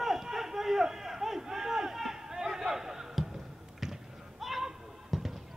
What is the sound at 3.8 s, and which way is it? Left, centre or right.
Basketball bounce, centre.